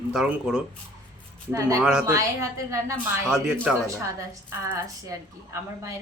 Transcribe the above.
দারুণ করো, কিন্তু মার হাতে মায়ের হাতের রান্না মায়ের স্বাদই একটা আলাদা। স্বাদ আসে আর কি। আমার মায়ের।